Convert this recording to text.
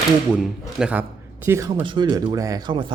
คู่บุญนะครับ ที่เข้ามาช่วยเหลือดูแลเข้ามา